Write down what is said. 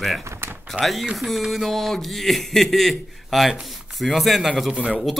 ね、開封の儀。はい。すいません。なんかちょっとね、音